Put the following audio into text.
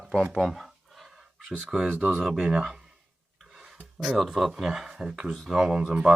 Pompą. Wszystko jest do zrobienia. No i odwrotnie, jak już z nową zębatką.